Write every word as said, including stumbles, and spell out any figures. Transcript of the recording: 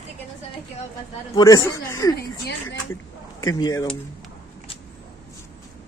Que no sabes qué va a pasar. Por eso. Qué miedo.